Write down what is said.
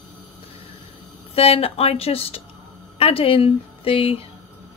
Then I just add in the